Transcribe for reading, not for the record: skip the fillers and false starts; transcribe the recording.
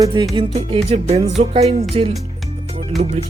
থেকে কিন্তু এই যে বেনজোকাইন যে লুব্রিকেন্ট।